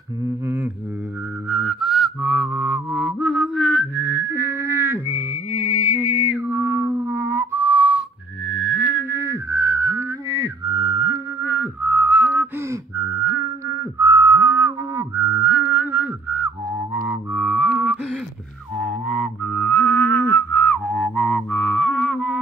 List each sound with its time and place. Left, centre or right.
1.5 s music: centre; by 5.4 s right
5.5 s music: centre
8.5 s music: centre
9.1 s whistling: right
11.4 s whistling: right
12.9 s whistling: right
15.6 s music: right; by 17.9 s centre
19.0 s music: centre